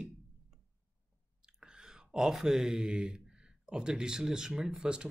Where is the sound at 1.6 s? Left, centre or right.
Centre.